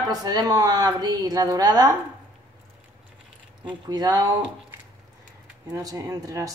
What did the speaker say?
Procedemos a abrir la dorada. Con cuidado que no se entre la